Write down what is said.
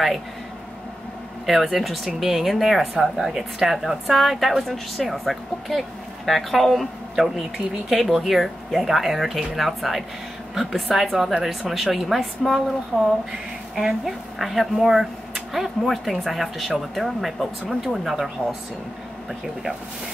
It was interesting being in there. I saw a guy get stabbed outside. That was interesting. I was like, okay, back home. Don't need TV cable here. Yeah, I got entertainment outside. But besides all that, I just want to show you my small little haul. And yeah, I have more things I have to show, but they're on my boat. So I'm gonna do another haul soon. But here we go.